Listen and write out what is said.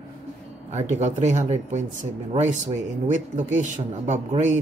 Article 300.7, Riseway in wet location above grade.